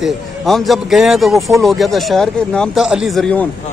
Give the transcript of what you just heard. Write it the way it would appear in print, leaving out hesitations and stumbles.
हम जब गए हैं तो वो फुल हो गया था। शहर के नाम था अली जरियोन।